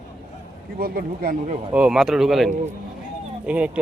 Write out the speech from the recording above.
কি বলতো, ঢুকানো রে ভাই। ও, মাত্র ঢুকালেন। এখানে একটা।